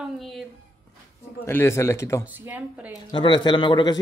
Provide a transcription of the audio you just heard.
Y Él se les quitó. Siempre. No, pero la Estela me acuerdo que sí.